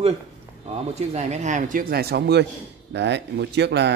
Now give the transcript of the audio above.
Đó, một chiếc dài 1m2, một chiếc dài 60. Đấy, một chiếc là.